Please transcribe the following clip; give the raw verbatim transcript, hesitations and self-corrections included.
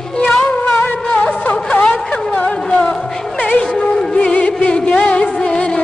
Yollarda, sokaklarda Mecnun gibi gezerim.